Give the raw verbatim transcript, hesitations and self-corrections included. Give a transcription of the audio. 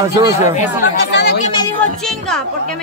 Sucio. Porque ¿sabe qué me dijo chinga? Porque me